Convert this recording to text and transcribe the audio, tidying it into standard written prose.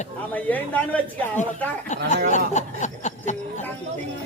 அவன் ஏந்தான்னு வச்சுக்க, அவ்வளவுதான். டிங் டாங் டிங்.